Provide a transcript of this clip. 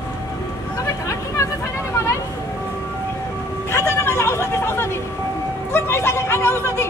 तपाईँ ढाँट्नु भएको छैन नि मलाई? थाहा छैन मैले औषधि। कुन पैसाले खाने औषधि?